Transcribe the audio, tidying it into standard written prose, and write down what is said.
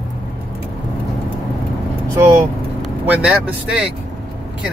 So when that mistake can